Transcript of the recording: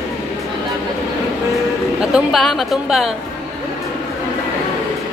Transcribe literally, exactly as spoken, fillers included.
Matumba, matumba.